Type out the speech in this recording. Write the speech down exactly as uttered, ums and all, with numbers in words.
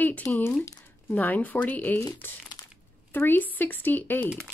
eighteen, nine forty-eight, three sixty-eight.